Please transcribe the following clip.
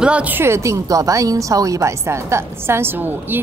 不知道确定多少，反正已经超过130，但35，